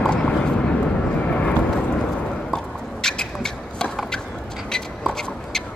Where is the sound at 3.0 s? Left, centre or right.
Centre.